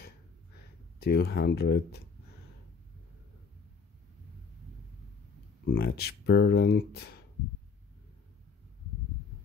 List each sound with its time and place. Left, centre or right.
1.0 s speech: left
5.7 s speech: left